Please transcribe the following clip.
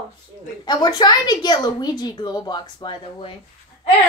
And we're trying to get Luigi Globox, by the way. And